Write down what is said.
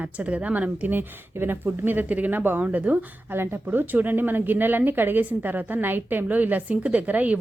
నచ్చదు కదా, మనం తినే ఏమైనా ఫుడ్ మీద తిరిగినా బాగుండదు. అలాంటప్పుడు చూడండి, మనం గిన్నెలన్నీ కడిగేసిన తర్వాత నైట్ టైంలో ఇలా సింక్ దగ్గర ఈ